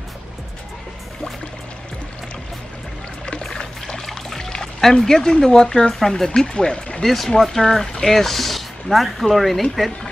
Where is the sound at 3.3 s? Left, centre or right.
Centre.